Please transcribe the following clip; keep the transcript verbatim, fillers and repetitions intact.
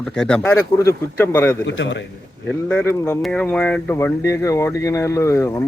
കയറ്റാൻ ആരെ കുറിച്ച് കുറ്റം പറയത്തില്ല. കുറ്റം പറയുന്നത്. എല്ലാവരും നന്നീരമായിട്ട് വണ്ടിയൊക്കെ ഓടിക്കണല്ലോ.